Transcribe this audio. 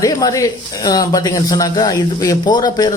அதே மாதிரி பார்த்தீங்கன்னு சொன்னாக்கா இது போகிற பேர்.